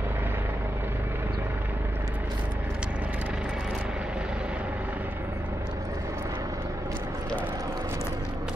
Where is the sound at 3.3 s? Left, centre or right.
Centre.